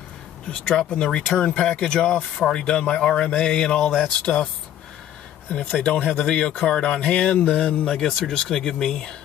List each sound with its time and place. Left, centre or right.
0.7 s speech: centre
5.8 s speech: left
7.6 s speech: centre